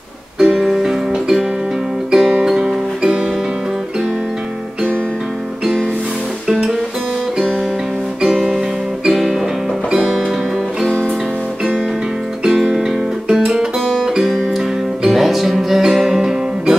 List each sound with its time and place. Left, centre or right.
0.4 s music: centre
6.4 s music: centre
8.2 s music: centre
12.4 s music: centre